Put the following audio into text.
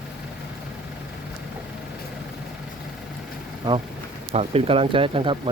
เอา ฝากเป็นกำลังใจกันครับ